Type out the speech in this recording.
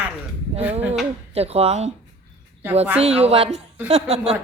าน โอ้เจ้าของบวชซี่อยู่วัด บวช